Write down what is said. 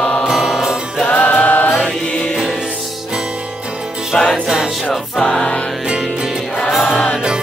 Of the years, find time shall find me.